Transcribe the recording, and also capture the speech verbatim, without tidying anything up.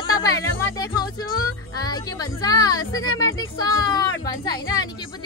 तपाईँहरूलाई म देखाउँछु, के भन्छ, सिनेमेटिक सर्ट भन्छ होइन, अनि के पो।